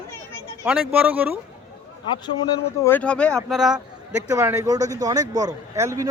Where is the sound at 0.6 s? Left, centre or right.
Centre.